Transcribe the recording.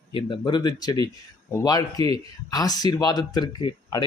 இந்த மருது செடி உன் வாழ்க்கையை ஆசீர்வாதத்திற்கு.